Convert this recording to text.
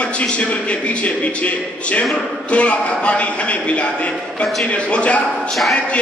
बच्ची शिमर के पीछे पीछे, शिमर थोड़ा सा पानी हमें पिला दे। बच्चे ने सोचा शायद ये।